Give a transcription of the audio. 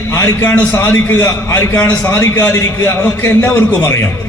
ആർക്കാണ് സാധിക്കുക, ആർക്കാണ് സാധിക്കാതിരിക്കുക, അതൊക്കെ എല്ലാവർക്കും അറിയാം.